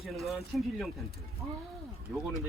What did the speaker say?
보시는 건 침실용 텐트. 아. 요거는 이제.